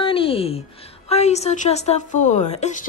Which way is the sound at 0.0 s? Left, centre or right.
Centre.